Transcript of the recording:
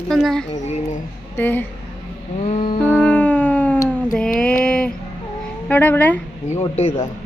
ഒന്ന് ദേ. ദേ. എവിടെ എവിടെ? നീ വോട്ട് ചെയ്താ?